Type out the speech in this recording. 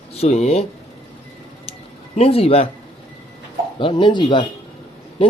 ဆိုရင်နှင်းဆီပန်းနော်နှင်းဆီပန်း။